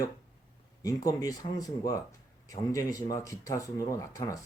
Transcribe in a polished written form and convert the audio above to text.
인건비 상승과 경쟁 심화 기타 순으로 나타났음.